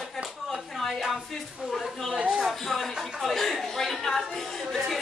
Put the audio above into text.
Katoa, can I first of all acknowledge our parliamentary colleagues in the Green Party,